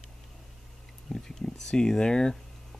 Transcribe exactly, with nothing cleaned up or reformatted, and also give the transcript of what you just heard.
If you can see there.